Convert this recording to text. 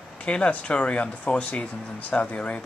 Kayla's story on the Four Seasons in Saudi Arabia.